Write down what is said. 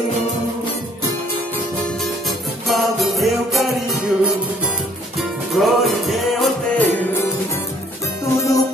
Mal do meu carinho, flores de roteiro, tudo.